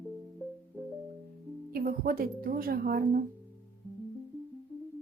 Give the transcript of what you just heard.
І виходить дуже гарно.